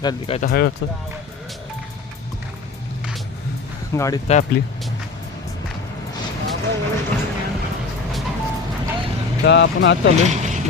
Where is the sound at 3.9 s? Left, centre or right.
Centre.